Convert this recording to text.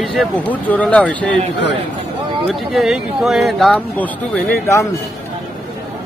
যে বহুত জুৰুলা হৈছে এই বিষয়ে। গতিকে এই বিষয়ে দাম, বস্তু এনেই দাম।